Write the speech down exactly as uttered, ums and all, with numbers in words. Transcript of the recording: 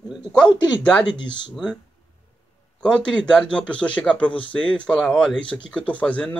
Qual a utilidade disso, né? Qual a utilidade de uma pessoa chegar para você e falar, olha, isso aqui que eu estou fazendo